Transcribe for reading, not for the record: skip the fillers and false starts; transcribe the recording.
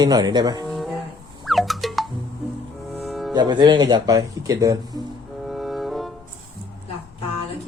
หน่อยหนึ่งได้ไหม ไม่ได้ อยากไปเซเว่นก็อยากไปขี้เกียจเดิน หลับตาแล้ว